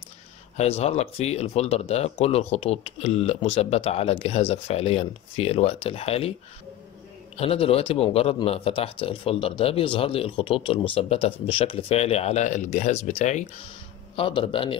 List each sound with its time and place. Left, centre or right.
0.6 s speech: left
7.3 s speech: left